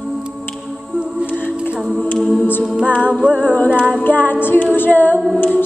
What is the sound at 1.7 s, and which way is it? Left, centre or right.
A capella, centre.